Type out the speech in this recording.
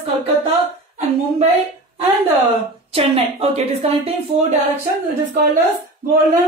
Kolkata and Mumbai and Chennai. Okay, it is connecting four directions. It is called as Golden